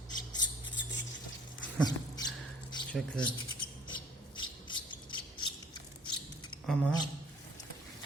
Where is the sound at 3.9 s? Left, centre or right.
Centre.